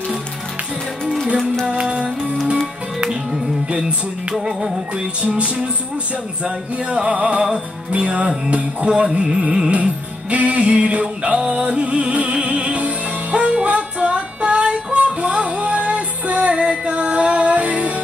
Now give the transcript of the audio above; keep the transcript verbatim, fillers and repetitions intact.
情两难。人间千古过，情心思想知影，命两宽，义两难。风华绝代，看花花世界。